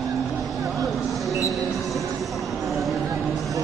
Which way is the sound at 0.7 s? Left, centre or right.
Centre.